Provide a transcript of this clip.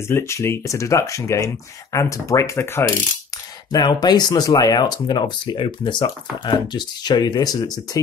Is literally, it's a deduction game and to break the code. Now, based on this layout, I'm going to obviously open this up and just show you this as it's a